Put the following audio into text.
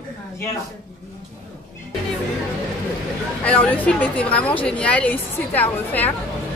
Alors le film était vraiment génial et si c'était à refaire,